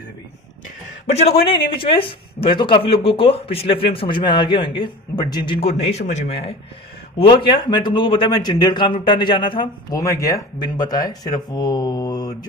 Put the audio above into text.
But चलो कोई नहीं, which ways वैसे तो काफी लोगों को पिछले फ्रेम समझ में आ गए होंगे, बट जिन जिन को नहीं समझ में आए हुआ क्या, मैं तुम लोगों को बताया मैं चंडीगढ़ काम निपटाने जाना था, वो मैं गया बिन बताए, सिर्फ वो जो।